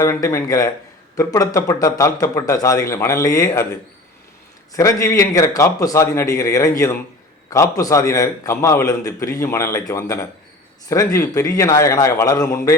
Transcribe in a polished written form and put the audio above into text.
வேண்டும் என்கிற பிற்படுத்தப்பட்ட தாழ்த்தப்பட்ட சாதிகளின் மனநிலையே அது. சிரஞ்சீவி என்கிற காப்பு சாதி நடிகர் இறங்கியதும் காப்பு சாதியினர் கம்மாவிலிருந்து பிரியும் மனநிலைக்கு வந்தனர். சிரஞ்சீவி பெரிய நாயகனாக வளரும் முன்பே.